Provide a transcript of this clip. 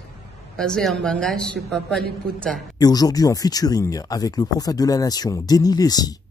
Bazoyamba ngai chez Papa Liputa. Et aujourd'hui en featuring avec le prophète de la nation, Denis Lessie.